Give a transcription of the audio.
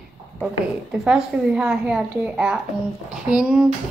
Okay, det første vi har her, det er en kind.